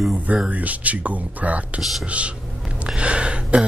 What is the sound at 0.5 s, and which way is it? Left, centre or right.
Speech, right.